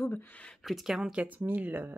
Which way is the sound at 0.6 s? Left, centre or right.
Centre.